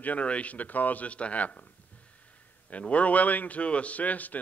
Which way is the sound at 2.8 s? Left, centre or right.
Left.